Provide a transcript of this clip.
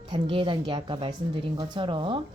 단계 단계 아까 말씀드린 것처럼.